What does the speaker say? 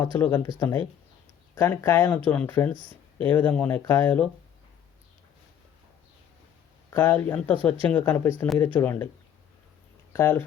మచ్చలు కనిపిస్తున్నాయి. కానీ కాయలను చూడండి ఫ్రెండ్స్, ఏ విధంగా ఉన్నాయి కాయలు. కాయలు ఎంత స్వచ్ఛంగా కనిపిస్తున్నాయి మీరే చూడండి. కాయలు.